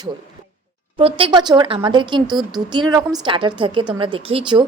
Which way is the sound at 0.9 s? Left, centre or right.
Right.